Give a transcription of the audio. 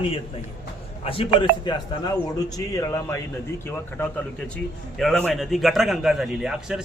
येत नाही. अशी परिस्थिती असताना वडूजची येरळामाई नदी किंवा खटाव तालुक्याची येरळामाई नदी गटारगंगा झालेली आहे. अक्षरशः.